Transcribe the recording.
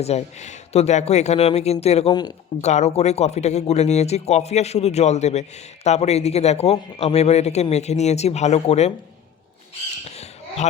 যায়। তো দেখো, এখানে আমি কিন্তু এরকম গাঢ় করে কফিটাকে গুলে নিয়েছি। কফি আর শুধু জল দেবে। তারপরে এইদিকে দেখো, আমি এবার এটাকে মেখে নিয়েছি ভালো করে।